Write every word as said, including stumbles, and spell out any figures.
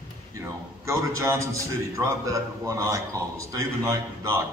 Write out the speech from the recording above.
You know, go to Johnson City, drive back with one eye closed, stay the night in the dock.